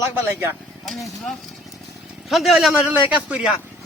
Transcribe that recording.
লাগবা লাগিয়া। শান্তি হইলাম না এটা কাজ করিয়া।